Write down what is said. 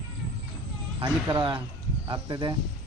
ಹಾನಿಕರ ಆಗ್ತದೆ.